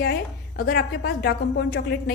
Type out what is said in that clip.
है। अगर आपके पास dark compound chocolate नहीं।